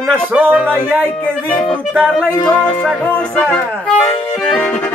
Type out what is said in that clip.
Una sola y hay que disfrutarla y goza, goza.